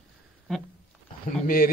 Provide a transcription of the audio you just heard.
मेरी।